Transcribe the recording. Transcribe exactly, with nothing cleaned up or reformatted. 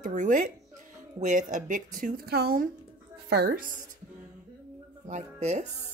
Through it with a big tooth comb first, like this.